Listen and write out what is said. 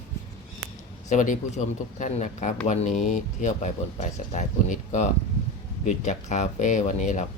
สวัสดีผู้ชมทุกท่านนะครับ วันนี้เที่ยวไปบนไปสไตล์คุณนิดก็ หยุดจากคาเฟ่วันนี้เรา